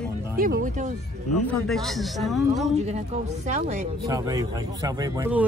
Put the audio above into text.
Yeah, but with those Alfabetizando. You're gonna go sell it. Salve, like, Salve went.